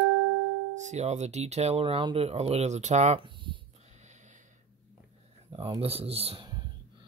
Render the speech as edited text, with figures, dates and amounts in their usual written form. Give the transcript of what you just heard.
See all the detail around it, all the way to the top. This is